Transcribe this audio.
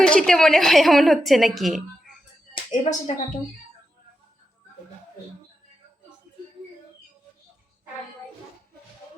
খুশিতে মনে হয় এমন হচ্ছে নাকি? এই পাশেটা কাটো।